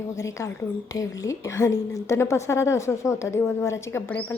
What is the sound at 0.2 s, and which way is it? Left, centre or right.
A woman's voice, left.